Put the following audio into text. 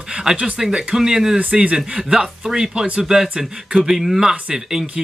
I just think that come the end of the season, that 3 points for Burton could be massive in